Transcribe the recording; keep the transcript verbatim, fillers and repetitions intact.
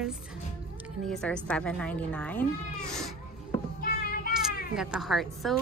And these are seven ninety-nine. You got the heart soap.